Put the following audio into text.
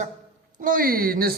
Ну і не.